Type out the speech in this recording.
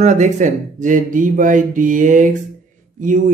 আপনারা দেখছেন যে d by dx u।